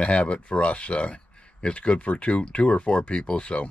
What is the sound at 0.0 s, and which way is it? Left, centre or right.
Speech, left.